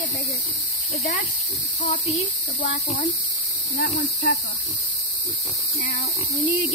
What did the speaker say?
Get bigger. But that's Poppy, the black one, and that one's Peppa. Now, we need to